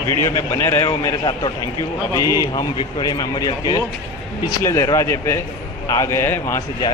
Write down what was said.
Video में बने रहे हो मेरे साथ तो thank you. अभी हम विक्टोरिया मेमोरियल के पिछले दरवाजे पे आ गए हैं, वहाँ से जा।